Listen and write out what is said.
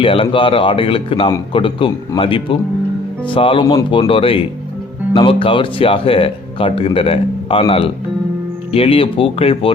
அலங்கார ஆடைகளுக்கு நாம் கொடுக்கும் மதிப்பும் சாலமோன் போன்றோரை நமக்கு கவர்ச்சியாக காட்டுகின்றன. ஆனால் எளிய பூக்கள்.